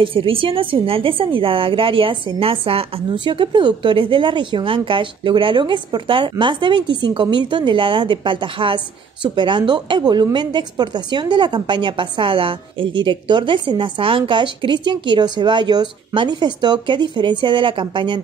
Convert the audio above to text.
El Servicio Nacional de Sanidad Agraria, SENASA, anunció que productores de la región Ancash lograron exportar más de 25.000 toneladas de palta Hass, superando el volumen de exportación de la campaña pasada. El director del SENASA Ancash, Cristian Quiroz Ceballos, manifestó que a diferencia de la campaña